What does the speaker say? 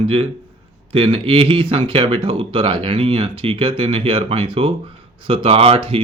3 ایہی سنکھیا بیٹا اتر آ جانی آ، ٹھیک ہے، 3567 ہی۔